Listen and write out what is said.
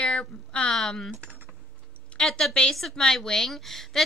At the base of my wing.